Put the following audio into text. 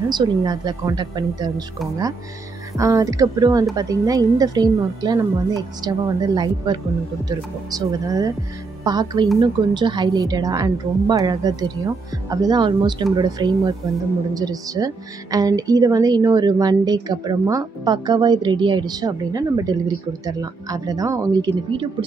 So நீங்கள் அதில் contact பண்ணி தெரிஞ்சுக்கோங்க. அதுக்கப்புறம் வந்து பார்த்திங்கன்னா இந்த ஃப்ரேம் ஒர்க்கில் நம்ம வந்து எக்ஸ்ட்ராவாக வந்து லைட் ஒர்க் ஒன்று கொடுத்துருக்கோம். ஸோ அதாவது பார்க்கவே இன்னும் கொஞ்சம் ஹைலைட்டடாக அண்ட் ரொம்ப அழகாக தெரியும். அவ்வளோதான், ஆல்மோஸ்ட் நம்மளோட ஃப்ரேம் ஒர்க் வந்து முடிஞ்சிருச்சு. அண்ட் இதை வந்து இன்னும் ஒரு 1 டேக்கு அப்புறமா பக்காவாக இது ரெடி ஆகிடுச்சு அப்படின்னா நம்ம டெலிவரி கொடுத்துடலாம். அவ்வளோதான். உங்களுக்கு இந்த வீடியோ பிடிச்சி.